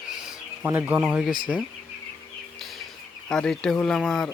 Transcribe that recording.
অনেক ঘন হয়ে গেছে। আর এটা হলো আমার।